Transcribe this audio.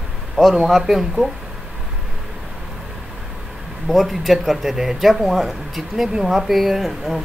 और वहाँ पे उनको बहुत इज्जत करते रहे। जब वहाँ जितने भी वहाँ पे।